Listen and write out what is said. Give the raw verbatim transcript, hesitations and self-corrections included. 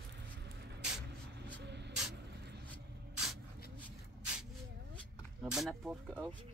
بنا پرک او.